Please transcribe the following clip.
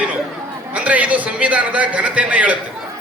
ಅಂದ್ರೆ ಇದು ಸಂವಿಧಾನದ ಘನತೆಯನ್ನ ಹೇಳುತ್ತೆ.